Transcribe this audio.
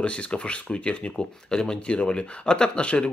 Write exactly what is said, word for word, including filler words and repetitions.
Российско-фашистскую технику ремонтировали. А так наши